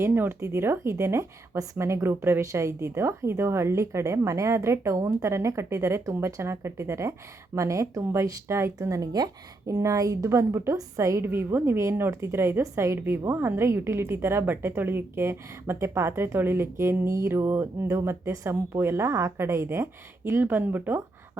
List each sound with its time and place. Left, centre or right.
0.0 s speech: right
9.7 s speech: right
11.2 s speech: right